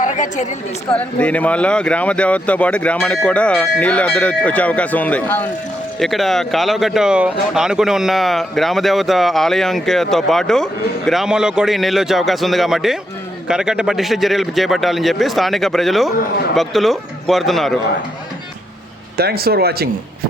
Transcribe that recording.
త్వరగా చర్యలు తీసుకోవాలని. దీనివల్ల గ్రామ దేవతతో పాటు గ్రామానికి కూడా నీళ్ళు ఎద్దడి వచ్చే అవకాశం ఉంది. ఇక్కడ కాలువగట్టు ఆనుకుని ఉన్న గ్రామ దేవత ఆలయంతో పాటు గ్రామంలో కూడా ఈ నీళ్ళు వచ్చే అవకాశం ఉంది కాబట్టి కరకట్ట పటిష్ట చర్యలు చేపట్టాలని చెప్పి స్థానిక ప్రజలు, భక్తులు కోరుతున్నారు. Thanks for watching.